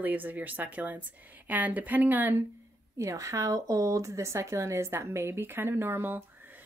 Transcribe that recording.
Leaves of your succulents. And depending on, you know, how old the succulent is, that may be kind of normal.